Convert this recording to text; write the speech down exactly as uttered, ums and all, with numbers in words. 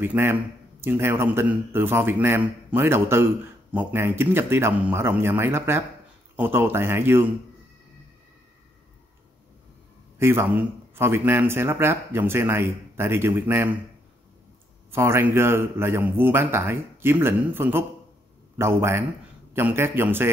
Việt Nam, nhưng theo thông tin từ Ford Việt Nam mới đầu tư một nghìn chín trăm tỷ đồng mở rộng nhà máy lắp ráp ô tô tại Hải Dương. Hy vọng Ford Việt Nam sẽ lắp ráp dòng xe này tại thị trường Việt Nam. Ford Ranger là dòng vua bán tải chiếm lĩnh phân khúc đầu bảng trong các dòng xe.